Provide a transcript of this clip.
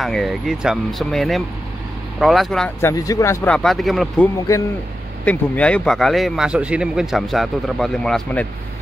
Ya, iki jam semene 12 kurang, jam 1 kurang seperempat iki mlebu, mungkin tim Bumiayu bakal masuk sini mungkin jam 1 terpaut 15 menit.